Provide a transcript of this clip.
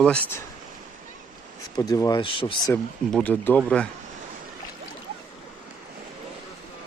Область. Сподіваюсь, що все буде добре.